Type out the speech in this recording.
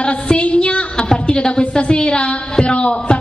Rassegna a partire da questa sera, però.